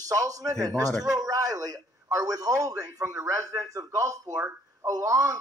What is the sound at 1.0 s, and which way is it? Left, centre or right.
A man's voice, right.